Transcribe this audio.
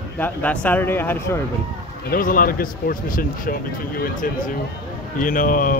That Saturday, I had to show everybody. And there was a lot of good sportsmanship shown between you and Tim Tszyu. You know,